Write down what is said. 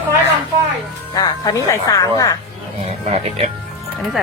ค่ะคราวนี้ใส่3ค่ะ รหัส FF อันนี้ใส่